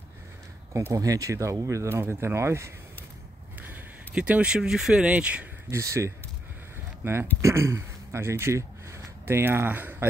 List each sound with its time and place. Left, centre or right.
0.7 s speech: right
4.1 s speech: centre
5.1 s speech: centre
5.7 s speech: right
7.0 s speech: right
7.4 s speech: right